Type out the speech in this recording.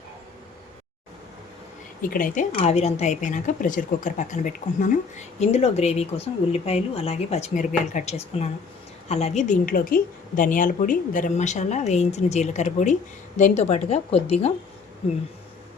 ఇక్కడైతే ఆవిరంతా అయిపోయినాక pressure cooker పక్కన పెట్టుకుంటున్నాను. ఇందులో గ్రేవీ కోసం ఉల్లిపాయలు అలాగే పచ్చిమిరపకాయలు కట్ చేసుకున్నాను. అలాగే దీంట్లోకి ధనియాల పొడి, గరం మసాలా, వేయించిన జీలకర్ర పొడి, దీంతో పాటుగా కొద్దిగా.